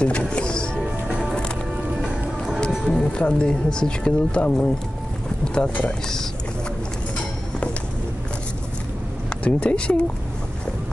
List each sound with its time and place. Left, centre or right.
0.2 s music: centre
2.0 s music: centre
2.8 s speech: centre
9.3 s speech: left